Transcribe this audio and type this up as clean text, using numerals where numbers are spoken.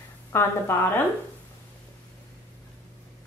On the bottom.